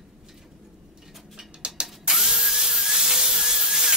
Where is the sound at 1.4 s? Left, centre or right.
Centre.